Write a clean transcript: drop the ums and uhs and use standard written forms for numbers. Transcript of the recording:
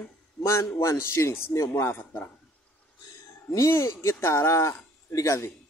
Man one shillings nĩyo mũrabatara. Niĩ ngĩtara Rigathĩ.